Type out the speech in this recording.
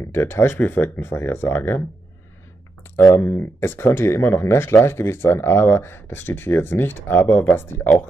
Der Teilspieleffektenvorhersage. Es könnte hier immer noch Nash-Gleichgewicht sein, aber das steht hier jetzt nicht. Aber was die auch